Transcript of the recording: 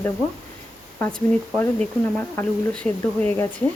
দেবো। 5 মিনিট পরে দেখুন আমার আলুগুলো সেদ্ধ হয়ে গেছে।